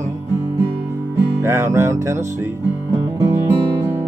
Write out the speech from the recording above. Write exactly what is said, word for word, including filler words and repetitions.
Down round Tennessee.